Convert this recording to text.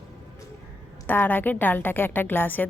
তার আগে ডালটাকে একটা গ্লাসে।